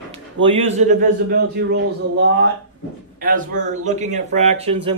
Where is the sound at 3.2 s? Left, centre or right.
Right.